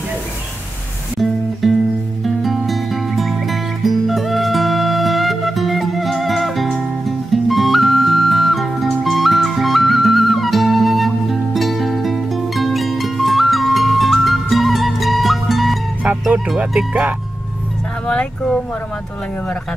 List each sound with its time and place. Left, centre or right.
1.2 s music: centre
16.0 s music: right
18.0 s speech: centre